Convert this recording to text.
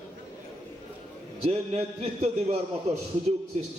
যে নেতৃত্ব দিবার মতো সুযোগ সৃষ্টি।